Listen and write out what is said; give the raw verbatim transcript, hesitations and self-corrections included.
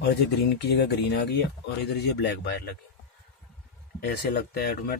और ये ग्रीन की जगह ग्रीन आ गई है और इधर ये ब्लैक वायर लगी। ऐसे लगता है ऑटोमेट।